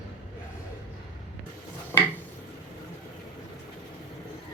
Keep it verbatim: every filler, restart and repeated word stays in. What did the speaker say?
(no speech)